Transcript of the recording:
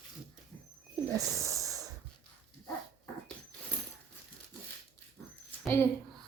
ব্যাস। এই যে।